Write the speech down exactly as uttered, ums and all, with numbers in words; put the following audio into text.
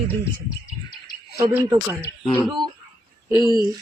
দিয়েছে তদন্ত করে, শুধু এই।